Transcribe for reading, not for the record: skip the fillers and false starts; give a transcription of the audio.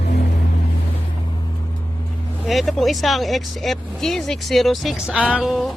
Ito pong isang XFG 606 ang